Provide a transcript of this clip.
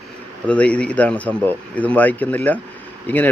അത് ഇതാണ് സംഭവം. ഇതും വായിക്കുന്നില്ല. ഇങ്ങനെ.